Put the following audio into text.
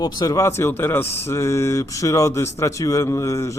Obserwacją teraz przyrody straciłem,